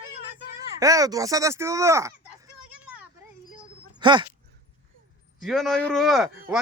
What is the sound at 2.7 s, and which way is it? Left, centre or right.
Children playing, centre.